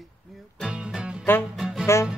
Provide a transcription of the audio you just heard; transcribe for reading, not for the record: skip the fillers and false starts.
Mute.